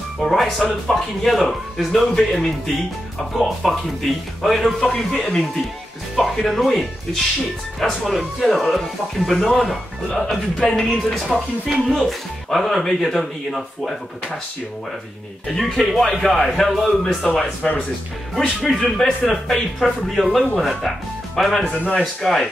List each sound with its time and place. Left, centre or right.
0.2 s speech: centre
10.9 s speech: centre
11.9 s speech: centre
15.4 s speech: centre
17.2 s speech: left
18.8 s speech: centre
21.7 s speech: left
22.2 s speech: centre